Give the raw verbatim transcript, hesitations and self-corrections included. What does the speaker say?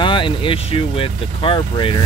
Not an issue with the carburetor.